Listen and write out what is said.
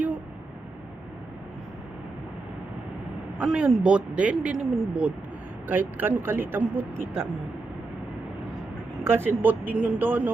Ano yun, boat din? Hindi naman boat. Kahit kano kaliit ang boat, kita mo. Kasi boat din yun doon, no?